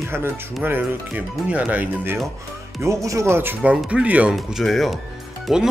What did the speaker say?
하는 중간에 이렇게 문이 하나 있는데요. 요 구조가 주방 분리형 구조예요. 원룸.